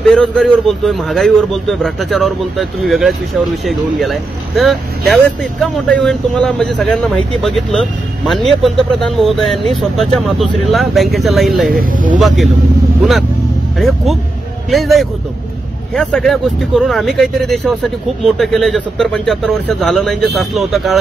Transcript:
बेरोजगारीवर बोलतोय, महागाईवर बोलतोय, भ्रष्टाचारावर बोलतोय, तुम्ही वेगळ्याच विषयावर विषय घेऊन गेलाय. तर त्यावेळेस तर इतका मोठा इव्हेंट तुम्हाला म्हणजे सगळ्यांना माहिती बघितलं, माननीय पंतप्रधान महोदयांनी स्वतःच्या मातोश्रीला बँकेच्या लाईनला उभा केलं पुण्यात, आणि हे खूप क्लेशदायक होतं. ह्या सगळ्या गोष्टी करून आम्ही काहीतरी देशासाठी खूप मोठं केलंय, जे 70-75 वर्षात झालं नाही, जे साचलं होतं काळ.